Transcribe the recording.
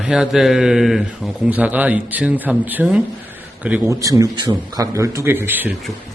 해야 될 공사가 2층, 3층, 그리고 5층, 6층 각 12개 객실 쪽.